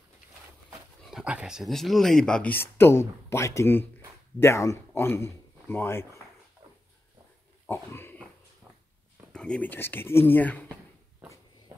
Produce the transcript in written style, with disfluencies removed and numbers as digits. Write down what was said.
Okay, so this little ladybug is still biting down on my arm. Let me just get in here.